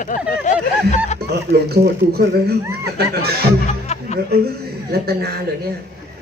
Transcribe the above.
พระลงโทษกูก็แล้ว เอ้ย รัตนาเหรอเนี่ย